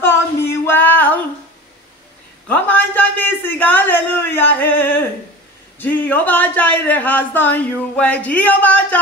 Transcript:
Done me well. Come and join me sing hallelujah. Eh. Jehovah Jireh has done you well. Jehovah.